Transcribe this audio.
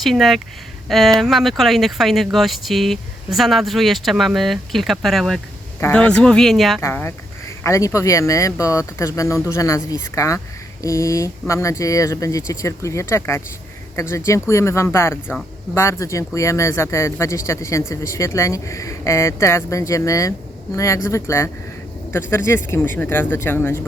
Odcinek. Mamy kolejnych fajnych gości. W zanadrzu jeszcze mamy kilka perełek do złowienia. Tak, ale nie powiemy, bo to też będą duże nazwiska i mam nadzieję, że będziecie cierpliwie czekać. Także dziękujemy Wam bardzo. Bardzo dziękujemy za te 20 tysięcy wyświetleń. Teraz będziemy, no jak zwykle, do 40 musimy teraz dociągnąć, bo